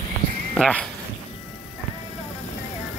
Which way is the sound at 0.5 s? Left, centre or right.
Centre.